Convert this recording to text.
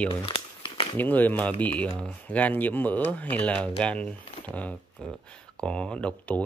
Nhiều. Những người mà bị gan nhiễm mỡ hay là gan có độc tố.